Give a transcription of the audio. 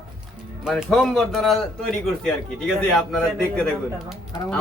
মানে সম্বর্ধনা তৈরি করছি আর কি, ঠিক আছে? আপনারা দেখতে থাকুন।